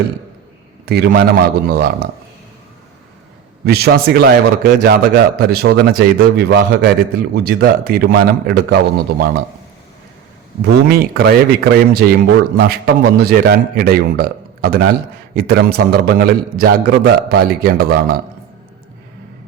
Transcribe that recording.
തീരുമാനമാകുന്നതാണ്. വിശ്വാസികളായവർക്ക് ജാതക പരിശോധന ചെയ്ത് വിവാഹകാര്യത്തിൽ ഉചിത തീരുമാനം എടുക്കാവുന്നതുമാണ്. ഭൂമി ക്രയവിക്രയം ചെയ്യുമ്പോൾ നഷ്ടം വന്നുചേരാൻ ഇടയുണ്ട്. അതിനാൽ ഇത്തരം സന്ദർഭങ്ങളിൽ ജാഗ്രത പാലിക്കേണ്ടതാണ്.